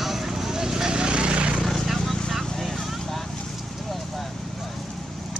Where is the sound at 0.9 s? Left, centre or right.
Right.